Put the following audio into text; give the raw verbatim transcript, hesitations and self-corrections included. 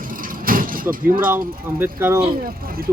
Doctor Bhimrao আম্বেদকাৰৰ যিটো।